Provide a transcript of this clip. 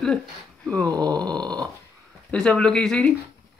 Look. Oh. Let's have a look at his eating.